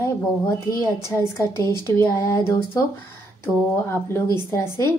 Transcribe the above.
बहुत ही अच्छा इसका टेस्ट भी आया है दोस्तों। तो आप लोग इस तरह से।